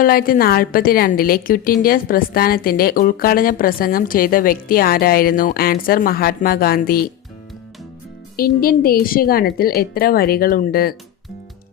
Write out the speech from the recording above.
1942-ലെ quit India പ്രസ്ഥാനത്തിന്റെ ഉദ്ഘാടന പ്രസംഗം ചെയ്ത വ്യക്തി ആരായിരുന്നു? ആൻസർ മഹാത്മാഗാന്ധി. ഇന്ത്യൻ ദേശീയഗാനത്തിൽ എത്ര വരികളുണ്ട്?